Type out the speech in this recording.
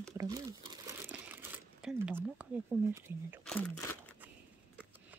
그러면 일단은 넉넉하게 꾸밀 수 있는 조건은 돼요.